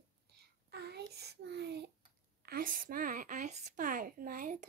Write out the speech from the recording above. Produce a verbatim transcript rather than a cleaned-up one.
I spy, I spy, I spy with my little